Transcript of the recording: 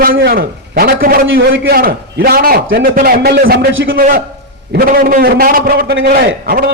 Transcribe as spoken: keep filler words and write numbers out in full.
വാങ്ങുകയാണ്, കണക്ക് പറഞ്ഞ് ചോദിക്കുകയാണ്. ഇതാണോ ചെന്നിത്തല M L A സംരക്ഷിക്കുന്നത്? ഇവിടെ നടന്ന നിർമ്മാണ പ്രവർത്തനങ്ങളെ അവിടെ.